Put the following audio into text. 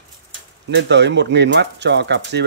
Lên tới 1000W cho cặp.